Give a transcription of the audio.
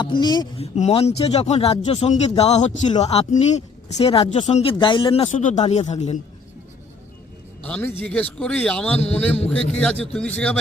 আপনি মঞ্চে যখন রাজ্য সঙ্গীত গাওয়া হচ্ছিল, আপনি সে রাজ্য সঙ্গীত গাইলেন না, শুধু দাঁড়িয়ে থাকলেন। আমি জিজ্ঞেস করি, আমার মনে মুখে কি আছে তুমি শেখাবে?